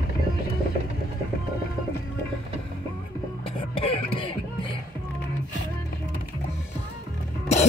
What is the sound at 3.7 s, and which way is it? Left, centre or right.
Music, left.